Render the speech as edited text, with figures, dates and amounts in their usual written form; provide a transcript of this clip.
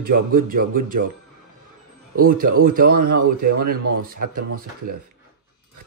Job, good job, good job. اوتا اوتا، وينها اوتا؟ وين الماوس؟ حتى الماوس اختلف.